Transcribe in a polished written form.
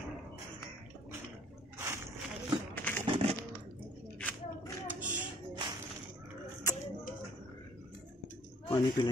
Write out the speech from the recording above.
पानी पी।